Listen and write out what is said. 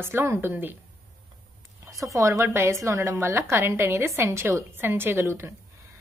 లో ఉంటుంది. So forward బయాస్లో ఉండడం వల్ల కరెంట్ అనేది సెండ్ చేయగలుగుతుంది.